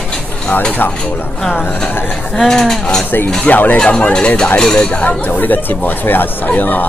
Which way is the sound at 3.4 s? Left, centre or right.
Left.